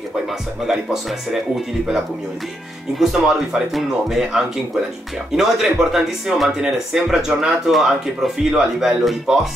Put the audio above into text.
Che poi magari possono essere utili per la community. In questo modo vi farete un nome anche in quella nicchia. Inoltre è importantissimo mantenere sempre aggiornato anche il profilo a livello di post.